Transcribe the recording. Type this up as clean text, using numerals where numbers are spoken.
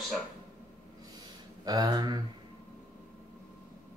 7.